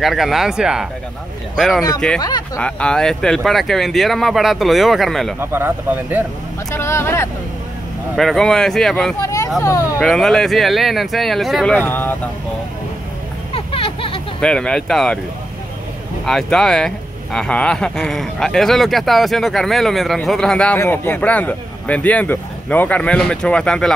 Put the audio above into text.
Ganancia. Pero ¿qué? El para que vendiera más barato, lo dio a Carmelo. Más barato para vender. ¿Más lo daba barato? Pero ¿cómo decía? Pues, por eso. Pero no le decía, Elena, enséñale este color. No, tampoco. Espérame, ahí está, Barbie. Ahí está, ¿eh? Ajá. Eso es lo que ha estado haciendo Carmelo mientras nosotros andábamos comprando, vendiendo. No, Carmelo me echó bastante la